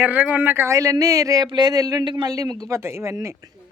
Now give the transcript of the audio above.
ఎర్రగా ఉన్న కాయలన్నీ రేపు లేదు ఎల్లుండికి మళ్ళీ ముగ్గిపోతాయి ఇవన్నీ.